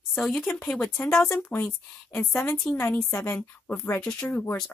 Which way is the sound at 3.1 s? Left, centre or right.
Left.